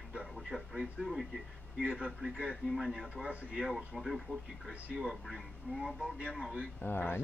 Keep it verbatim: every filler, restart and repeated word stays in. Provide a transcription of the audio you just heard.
Туда. Вот сейчас проецируете, и это отвлекает внимание от вас. И я вот смотрю фотки, красиво, блин, ну обалденно, вы. А,